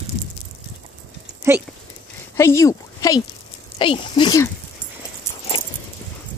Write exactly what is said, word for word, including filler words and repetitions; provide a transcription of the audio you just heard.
Hey. Hey, you. Hey. Hey. Come here.